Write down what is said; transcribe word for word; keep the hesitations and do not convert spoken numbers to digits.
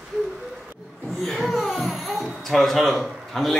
ছাড়ো ছাড়ো, ঠান্ডা।